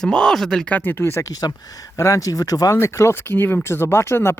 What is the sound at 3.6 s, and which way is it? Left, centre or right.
Speech, left.